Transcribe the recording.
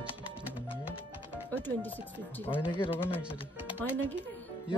ओ 2650। होइन कि, रोक न एकचोटि। होइन कि।